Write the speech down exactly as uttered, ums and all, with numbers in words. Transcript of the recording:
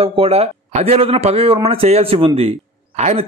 కూడా అదే రోజున పదవీ విరమణ చేయాల్సి ఉంది. ఆయన.